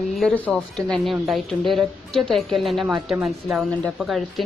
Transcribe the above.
നല്ലൊരു സോഫ്റ്റും തന്നെ ഉണ്ടായിട്ടുണ്ട്. ഒരൊറ്റ തേക്കലിന് തന്നെ മാറ്റം മനസ്സിലാവുന്നുണ്ട്. അപ്പോൾ കഴുത്തിന്